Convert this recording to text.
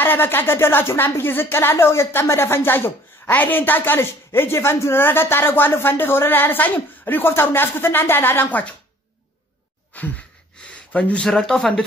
አረ በቃ ገደሏቸው ምናምን ብዬ ዝቅ እላለሁ። የተጠመደ ፈንጂ አየሁ። አይዴን ታውቂያለሽ። ሄጄ ፈንጁን ረገጥ አደርገዋለሁ። ፈንድቶ ወደ ላይ አያነሳኝም። ሄሊኮፕተሩን ያዝኩትና እንዳለ አዳንኳቸው። ፈንጁን ስረግጠው ፈንድቶ።